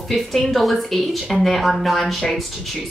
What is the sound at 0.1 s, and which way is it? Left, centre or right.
Speech, centre.